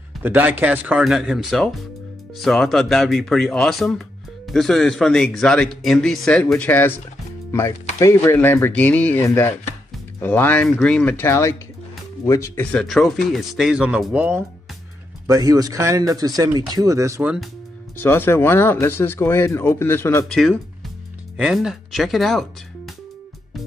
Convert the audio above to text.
The diecast car nut himself. So I thought that would be pretty awesome. This one is from the Exotic Envy set, which has my favorite Lamborghini in that lime green metallic, which is a trophy. It stays on the wall. But he was kind enough to send me two of this one. So I said, why not? Let's just go ahead and open this one up too and check it out.